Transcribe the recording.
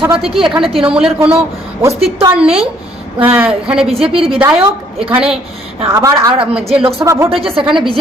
সভা থেকে এখানে তৃণমূলের কোনো অস্তিত্ব আর নেই। এখানে বিজেপির বিধায়ক, এখানে আবার আর যে লোকসভা ভোট হয়েছে সেখানে।